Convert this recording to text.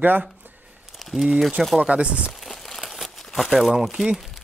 E eu tinha colocado esses papelão aqui.